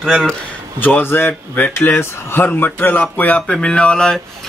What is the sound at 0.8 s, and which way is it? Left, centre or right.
Speech, left.